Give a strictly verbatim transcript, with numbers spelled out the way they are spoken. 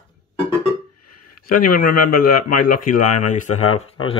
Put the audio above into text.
Does anyone remember that my lucky line I used to have? That was